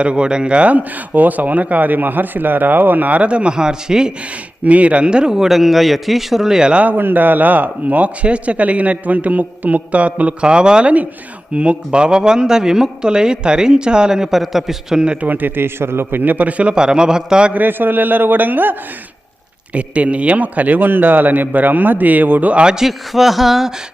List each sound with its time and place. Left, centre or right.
0.0 s speech: right
4.6 s a man's voice: right
6.8 s speech: right
10.4 s speech: right
15.2 s a man's voice: right
16.2 s speech: right
16.7 s speech: right
17.5 s a man's voice: right
19.7 s a man's voice: right
22.7 s speech: centre